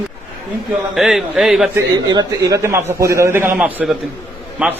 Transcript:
Ei, ibátte maf sa, fori dé kiyólla maf sa, ibátte. Maf.